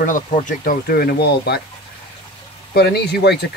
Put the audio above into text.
Another project I was doing a while back, but an easy way to